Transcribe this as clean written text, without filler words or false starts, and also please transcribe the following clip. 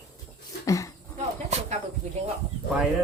ก็แค่ตัวขับรถปืนยังว่า ไปเด้อ